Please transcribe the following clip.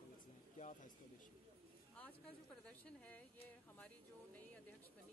क्या था इसका उद्देश्य? आज का जो प्रदर्शन है, ये हमारी जो नई अध्यक्ष बनी।